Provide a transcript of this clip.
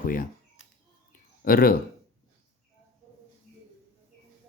पाहूया. र.